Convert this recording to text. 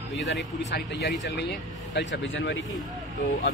तो इधर ये पूरी सारी तैयारी चल रही है कल 26 जनवरी की। तो।